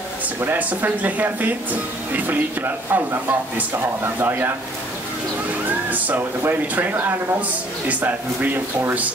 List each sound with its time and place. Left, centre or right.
0.4 s speech: right
5.7 s speech: right